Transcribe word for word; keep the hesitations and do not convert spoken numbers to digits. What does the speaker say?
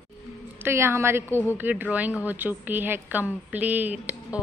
तो यहाँ हमारी कुहू की ड्राइंग हो चुकी है कंप्लीट।